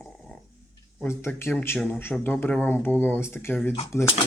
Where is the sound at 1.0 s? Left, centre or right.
Left.